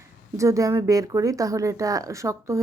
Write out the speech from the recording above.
যদি আমি বের করি তাহলে এটা শক্ত হয়ে।